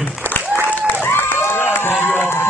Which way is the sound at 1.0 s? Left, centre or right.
Left.